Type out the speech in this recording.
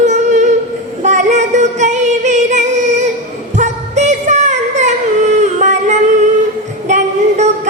വലതു കൈവിരൽ ഭക്തി സാന്ദ്രം മനം രണ്ടു.